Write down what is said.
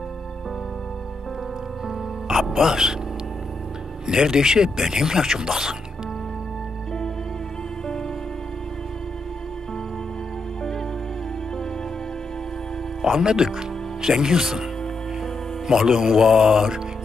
Abbas, neredeyse benim yaşımdasın. Anladık, zenginsin. Malın var,